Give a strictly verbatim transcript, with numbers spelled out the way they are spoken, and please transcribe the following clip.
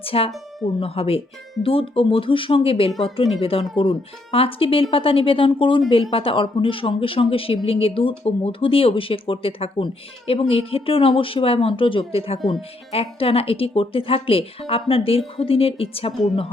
ইচ্ছা পূর্ণ হবে। দুধ ও মধুর সঙ্গে বেলপত্র নিবেদন করুন। পাঁচটি বেলপাতা নিবেদন করুন। বেলপাতা অর্পণের সঙ্গে সঙ্গে শিবলিঙ্গে দুধ ও মধু দিয়ে অভিষেক করতে থাকুন এবং এক্ষেত্রেও নমঃ শিবায় মন্ত্র জপতে থাকুন। একটানা এটি করতে থাকলে আপনার দীর্ঘদিনের ইচ্ছা পূর্ণ হবে।